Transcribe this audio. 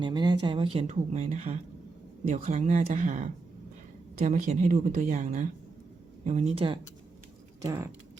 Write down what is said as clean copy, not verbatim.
เนี่ยไม่แน่ใจว่าเขียนถูกไหมนะคะ เดี๋ยวครั้งหน้าจะมาเขียนให้ดูเป็นตัวอย่างนะ เดี๋ยววันนี้จะ